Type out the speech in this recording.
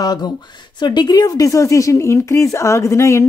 ஆகும். So degree of dissociation increase ஆகுதுன்னா என்ன?